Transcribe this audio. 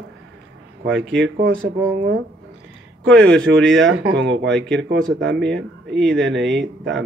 Cualquier cosa pongo. Código de seguridad, pongo cualquier cosa también. Y DNI también.